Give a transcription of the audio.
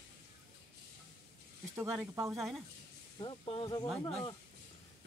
यस्तो गरेको पाउँछ हैन? पाउँछ।